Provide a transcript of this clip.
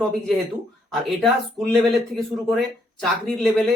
Topic যেহেতু, আর এটা school লেভেলের থেকে শুরু করে চাকরির লেভেলে।